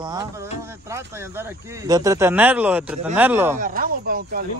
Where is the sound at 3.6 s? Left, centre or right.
Right.